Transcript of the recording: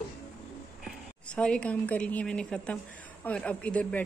सारे काम कर लिए मैंने ख़त्म और अब इधर बैठ।